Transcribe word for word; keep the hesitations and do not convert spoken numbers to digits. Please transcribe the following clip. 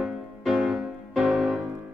(no speech)